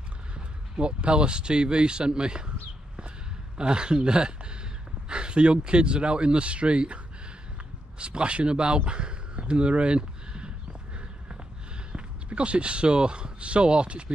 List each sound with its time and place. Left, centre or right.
0.7 s speech: right
3.5 s speech: right
8.0 s speech: right
11.9 s speech: right